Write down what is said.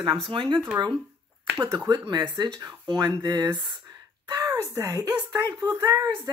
And I'm swinging through with a quick message on this Thursday. It's Thankful Thursday.